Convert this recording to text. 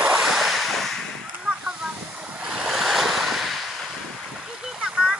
Kikita ka?